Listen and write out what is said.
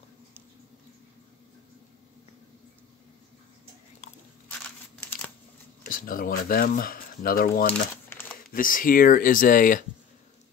There's another one of them. Another one. This here is a